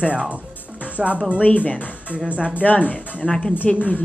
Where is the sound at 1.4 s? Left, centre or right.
Left.